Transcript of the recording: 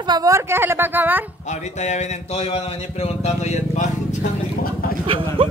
Por favor, que se les va a acabar. Ahorita ya vienen todos y van a venir preguntando y el pan.